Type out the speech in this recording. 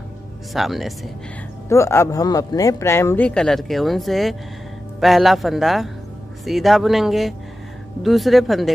सामने से। तो अब हम अपने प्राइमरी कलर के ऊन से पहला फंदा सीधा बुनेंगे, दूसरे फंदे।